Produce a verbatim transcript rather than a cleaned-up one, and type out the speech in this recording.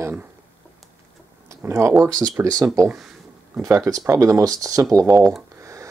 And how it works is pretty simple. In fact, it's probably the most simple of all.